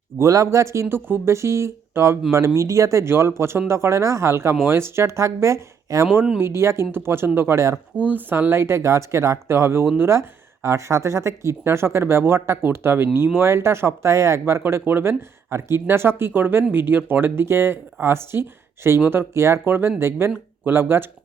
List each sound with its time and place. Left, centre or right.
0.2 s speech: right
1.3 s speech: right
8.0 s speech: right
14.6 s speech: right